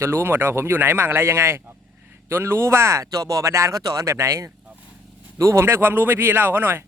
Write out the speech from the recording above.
จนรู้หมดว่าผมอยู่ไหนมั่งอะไรยังไง จนรู้ว่าเจาะบ่อบาดาลเขาเจาะกันแบบไหน ดูผมได้ความรู้ไหมพี่เล่าเขาหน่อย